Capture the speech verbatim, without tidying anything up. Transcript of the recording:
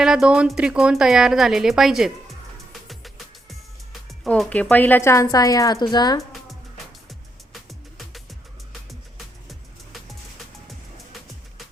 दोन त्रिकोण तयार झालेले पाहिजेत. ओके, पहिला चान्स आहे हा तुझा.